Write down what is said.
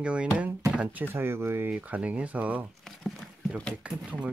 경우에는 단체 사육이 가능해서 이렇게 큰 통을.